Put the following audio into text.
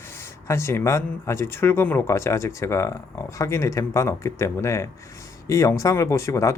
하지만 아직 출금으로까지 아직 제가 확인이 된 바는 없기 때문에 이 영상을 보시고 나도